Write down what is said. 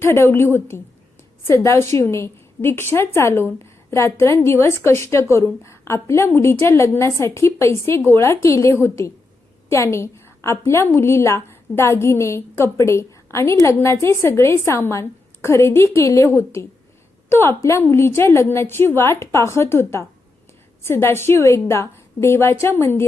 ठरवली होती. सदाशिवने रिक्षा चालवून रात्रंदिवस कष्ट करून आपल्या मुलीच्या लग्नासाठी पैसे गोळा केले होते. त्याने आपल्या मुलीला दागिने, कपडे आणि लग्नाचे सगळे सामान खरेदी केले होते. तो आपल्या मुलीच्या लग्नाची वाट पाहत होता. सदाशिव एकदा देवाच्या मंदिरात.